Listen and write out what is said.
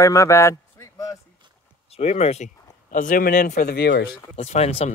My bad. Sweet mercy. Sweet mercy. I was zooming in for the viewers. Let's find something.